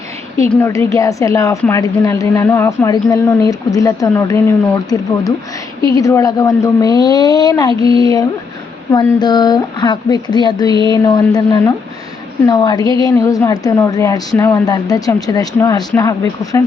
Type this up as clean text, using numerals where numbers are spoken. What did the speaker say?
ಈಗ ನೋಡಿರಿ, ಗ್ಯಾಸ್ ಎಲ್ಲ ಆಫ್ ಮಾಡಿದ್ದೀನಲ್ರಿ ನಾನು. ಆಫ್ ಮಾಡಿದ್ಮೇಲೆ ನೀರು ಕುದಿಲತ್ತವ ನೋಡಿರಿ, ನೀವು ನೋಡ್ತಿರ್ಬೋದು. ಈಗ ಇದ್ರೊಳಗೆ ಒಂದು ಮೇನಾಗಿ ಒಂದು ಹಾಕ್ಬೇಕ್ರಿ. ಅದು ಏನು ಅಂದ್ರೆ ನಾವು ಅಡುಗೆಗೆ ಏನು ಯೂಸ್ ಮಾಡ್ತೇವೆ ನೋಡಿರಿ ಅರಿಶಿನ, ಒಂದು ಅರ್ಧ ಚಮಚದಷ್ಟು ಅರಿಶಿನ ಹಾಕಬೇಕು ಫ್ರೆಂಡ್ಸ್.